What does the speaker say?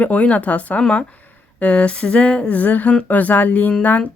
Bir oyun hatası ama size zırhın özelliğinden.